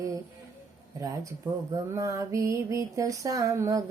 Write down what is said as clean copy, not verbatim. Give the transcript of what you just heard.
રાજભોગમાં વિવિધ સામગ્રી.